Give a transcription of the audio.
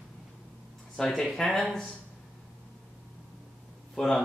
So I take hands, foot on